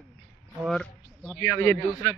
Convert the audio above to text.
और वहाँ पे अब ये दूसरा।